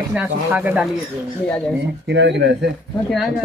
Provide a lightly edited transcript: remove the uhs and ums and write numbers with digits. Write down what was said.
किनारे से उठा कर डालिए, ले आ जाएगा। किनारे किनारे से। हाँ, किनारे।